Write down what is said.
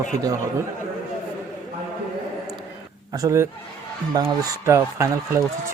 Trophy দেওয়া হবে। আসলে বাংলাদেশটা ফাইনাল খেলা উচিত।